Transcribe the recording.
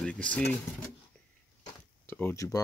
You can see the OG box.